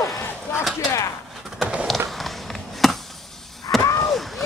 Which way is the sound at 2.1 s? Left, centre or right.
Centre.